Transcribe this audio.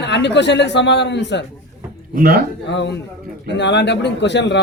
అన్ని క్వశ్చన్లకు సమాధానం ఉంది సార్. ఉందా? ఉంది. ఇంకా అలాంటప్పుడు ఇంక క్వశ్చన్.